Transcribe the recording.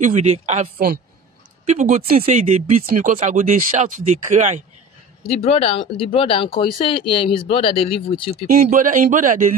If we dey have fun, people go think say e dey beat me because I go dey shout, dey cry. The brother uncle, you say his brother dey live with you people. Him brother dey.